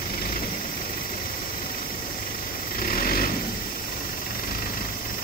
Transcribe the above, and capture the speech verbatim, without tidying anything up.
(no speech)